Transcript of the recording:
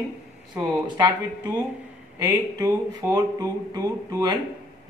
So start with 2, 8, 2, 4, 2, 2, 2 and